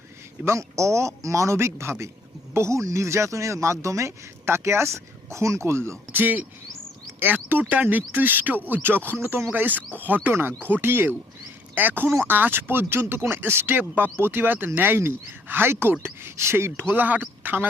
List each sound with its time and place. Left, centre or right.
0.4 s speech: right